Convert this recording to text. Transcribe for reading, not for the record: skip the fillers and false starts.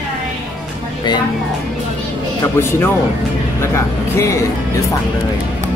เป็น คาปูชิโน่แล้วก็โอเคเดี๋ยวสั่งเลย